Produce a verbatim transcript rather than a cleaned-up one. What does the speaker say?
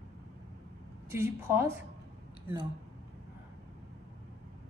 Did you pause? No.